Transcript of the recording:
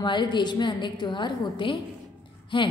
हमारे देश में अनेक त्यौहार होते हैं।